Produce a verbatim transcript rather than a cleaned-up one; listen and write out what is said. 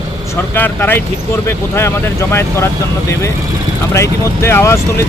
সরকার তারাই ঠিক করবে কোথায় আমাদের জমায়েত করার জন্য দেবে। আমরা ইতিমধ্যে আওয়াজ তুলে।